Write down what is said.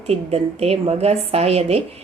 ಇದ್ದಂತೆ ಮಗ ಸಾಯದೆ.